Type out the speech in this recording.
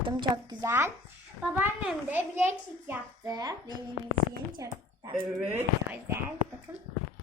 Çok güzel. Babaannem de bileklik yaptı benim için. Çok tatlı. Evet. Özel. Bakın.